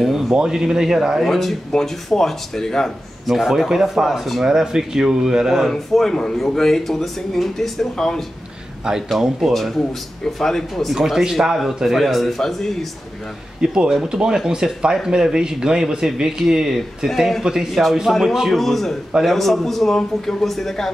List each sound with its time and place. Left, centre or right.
0.0 s a sound: centre
0.4 s speech: centre
1.2 s a man's voice: centre
3.3 s speech: centre
5.7 s speech: centre
9.5 s a man's voice: centre
13.6 s speech: centre
17.6 s a man's voice: centre